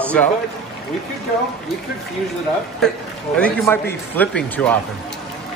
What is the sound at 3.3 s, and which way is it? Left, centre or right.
A man's voice, centre.